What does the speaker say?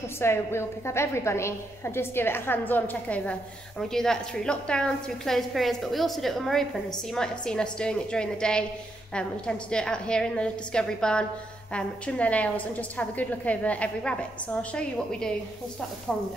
Or so we'll pick up every bunny and just give it a hands-on check over. And we do that through lockdown, through closed periods, but we also do it when we're open. So you might have seen us doing it during the day. We tend to do it out here in the Discovery Barn, trim their nails and just have a good look over every rabbit. So I'll show you what we do. We'll start with Pongo.